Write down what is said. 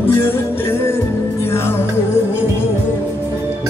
Nhớ tên nhau.